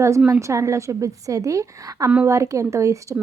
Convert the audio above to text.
ఈరోజు మన ఛానల్లో చూపించేది అమ్మవారికి ఎంతో ఇష్టం.